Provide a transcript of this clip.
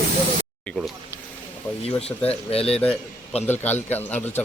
അപ്പോൾ ഈ വർഷത്തെ വേലയുടെ പന്തൽ കാൽ നടൽ.